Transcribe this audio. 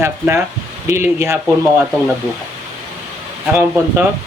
Na dili gihapon mao atong nabuhat. Ako ang punto.